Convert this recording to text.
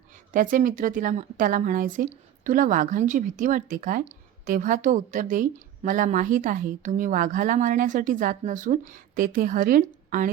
त्याचे मित्र त्याला म्हणायचे, तुला वाघांची भीती वाटते काय? तेव्हा तो उत्तर देई, मला माहीत आहे तुम्ही वाघाला मारण्यासाठी जात नसून तेथे हरिण आणि